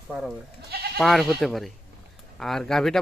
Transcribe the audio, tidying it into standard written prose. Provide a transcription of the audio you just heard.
পার হবে। পার হতে পারে। আর গাভীটা।